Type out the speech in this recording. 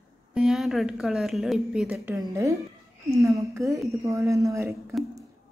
ഞാൻ റെഡ് കളറിൽ ഡിപ്പ് ചെയ്തിട്ടുണ്ട്. നമുക്ക് ഇതുപോലെ ഒന്ന് വരയ്ക്കാം.